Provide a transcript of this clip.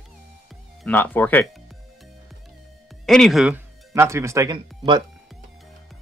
Not 4K. Anywho, not to be mistaken, but